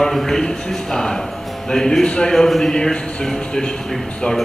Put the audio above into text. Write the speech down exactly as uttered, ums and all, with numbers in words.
The Regency style. They do say over the years that superstitious people started.